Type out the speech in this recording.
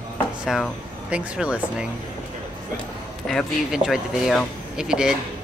So, thanks for listening. I hope that you've enjoyed the video. If you did,